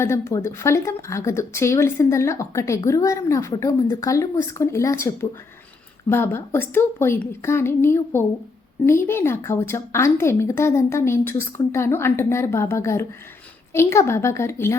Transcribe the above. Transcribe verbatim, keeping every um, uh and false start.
పదం పోదు, ఫలితం ఆగదు. చేయవలసిందల్లా ఒక్కటే. గురువారం నా ఫోటో ముందు కళ్ళు మూసుకొని ఇలా చెప్పు: బాబా, వస్తువు పోయింది, కానీ నీవు పోవు. నీవే నా కవచం. అంతే, మిగతాదంతా నేను చూసుకుంటాను అంటున్నారు బాబాగారు. ఇంకా బాబాగారు ఇలా.